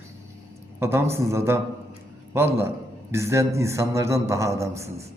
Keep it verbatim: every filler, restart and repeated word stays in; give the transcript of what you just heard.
Adamsınız adam. Valla bizden insanlardan daha adamsınız.